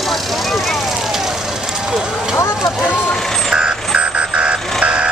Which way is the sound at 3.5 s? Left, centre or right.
Centre.